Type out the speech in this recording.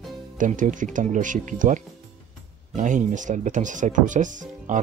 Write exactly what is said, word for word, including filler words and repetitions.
እንደምታዩት rectangular shape ይዟል እና ይህን ይመስላል። በተመሳሳይ process።